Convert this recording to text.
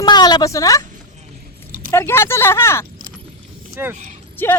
माळाला बसून हा. तर घ्या चला हा. Cheers.